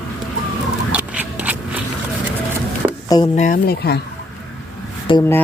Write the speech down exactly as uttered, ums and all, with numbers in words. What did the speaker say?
เติมน้ำเลยค่ะ เติมน้ำ